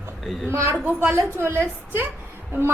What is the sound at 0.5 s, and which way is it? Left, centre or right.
A woman's voice, right.